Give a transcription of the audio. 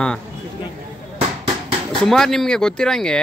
ಸುಮಾರು ನಿಮಗೆ ಗೊತ್ತಿರಂಗೆ.